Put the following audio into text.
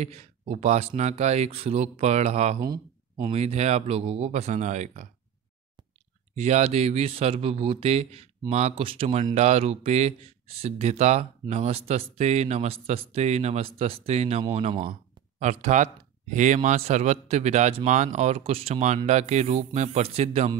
उपासना का एक श्लोक पढ़ रहा हूँ, उम्मीद है आप लोगों को पसंद आएगा। या देवी सर्वभूते माँ कुष्मांडा रूपे सिद्धिता नमस्तस्ते नमस्तस्ते नमस्तस्ते नमो नमः। अर्थात हे माँ सर्वत्र विराजमान और कुष्मांडा के रूप में प्रसिद्ध।